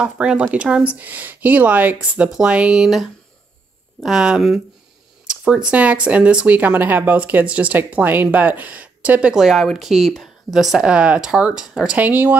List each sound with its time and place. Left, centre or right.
0.0 s speech: centre
9.4 s speech: centre
12.0 s speech: right